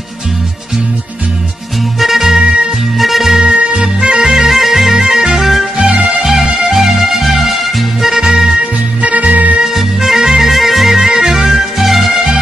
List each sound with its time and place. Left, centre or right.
2.0 s music: centre
3.5 s music: right
4.3 s music: centre
9.0 s music: right
9.8 s music: centre
10.5 s music: centre
11.0 s music: centre
11.8 s music: centre